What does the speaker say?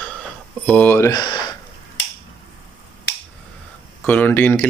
और क्वारंटीन के।